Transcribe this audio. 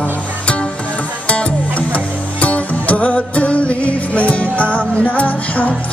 But believe me, I'm not half.